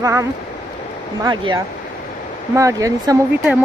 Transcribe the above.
Wam, magia. Magia, niesamowite.